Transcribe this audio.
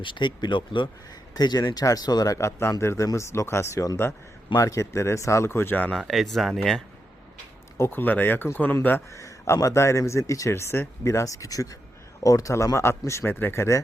Tek bloklu TC'nin çarşısı olarak adlandırdığımız lokasyonda marketlere, sağlık ocağına, eczaneye, okullara yakın konumda ama dairemizin içerisi biraz küçük. Ortalama 60 metrekare.